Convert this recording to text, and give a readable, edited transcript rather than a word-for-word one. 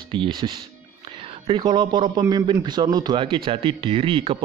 Yesus. Rikala para pemimpin bisa nuduhake jati diri.